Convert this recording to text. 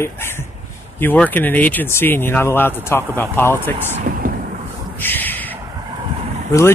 You work in an agency and you're not allowed to talk about politics? Shh. Religion.